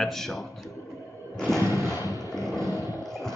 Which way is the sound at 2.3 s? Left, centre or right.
Centre.